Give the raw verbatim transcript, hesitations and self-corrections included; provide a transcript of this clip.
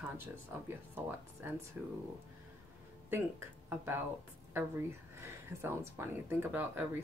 Conscious of your thoughts and to think about every, it sounds funny, think about every